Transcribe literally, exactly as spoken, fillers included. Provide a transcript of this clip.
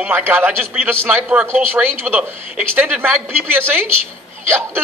Oh my god, I just beat a sniper at close range with a extended mag P P S H? Yeah, this